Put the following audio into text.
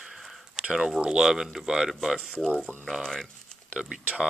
10 over 11 divided by 4 over 9. That'd be